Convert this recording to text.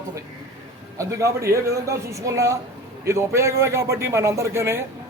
అందుకాబట్టి ఏ విధంగా చూసుకున్నా ఇది ఉపయోగమే కాబట్టి మనందరికీ.